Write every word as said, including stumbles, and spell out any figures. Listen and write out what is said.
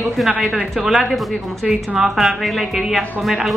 Cogí una galleta de chocolate porque, como os he dicho, me ha bajado la regla y quería comer algo.